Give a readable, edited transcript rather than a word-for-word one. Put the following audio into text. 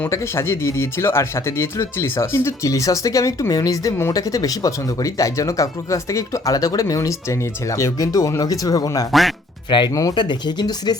মোমোটাকে সাজিয়ে দিয়ে দিয়েছিল আর সাথে দিয়েছিল চিলি সস। কিন্তু চিলি সস থেকে আমি একটু মেয়োনিজ দিয়ে মোমোটা খেতে বেশি পছন্দ করি, তাই জন্য কাকুর কাছ থেকে একটু আলাদা করে মেয়োনিজ চেয়ে নিয়েছিলাম। কেউ কিন্তু অন্য কিছু ভেবো না। ফ্রাইড মোমোটা দেখেই কিন্তু সিরিয়াসলি।